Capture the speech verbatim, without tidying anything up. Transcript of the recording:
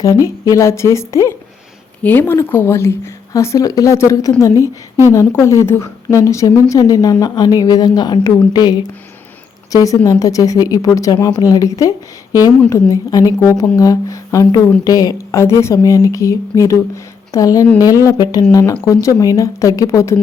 కానీ ఇలా చేస్తే ఏమనుకోవాలి? అసలు ఇలా జరుగుతుందని నేను అనుకోలేదు, నన్ను క్షమించండి నాన్న అనే విధంగా అంటూ ఉంటే, చేసిందంతా చేసి ఇప్పుడు క్షమాపణలు అడిగితే ఏముంటుంది అని కోపంగా అంటూ ఉంటే, అదే సమయానికి మీరు తలని నీళ్ళలో పెట్టండి నాన్న, కొంచెమైనా తగ్గిపోతుంది.